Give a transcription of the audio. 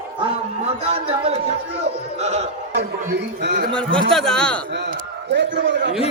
ఆ మగ నెమలి చెట్లు. ఇది మనకు వస్తుందా?